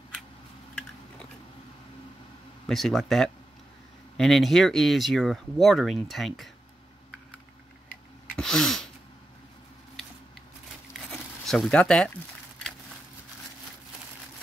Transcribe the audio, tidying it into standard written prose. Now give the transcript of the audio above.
Basically like that. And then here is your watering tank. So we got that.